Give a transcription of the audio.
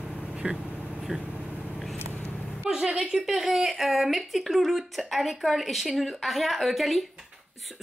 J'ai récupéré mes petites louloutes à l'école et chez nous. Aria, Kali.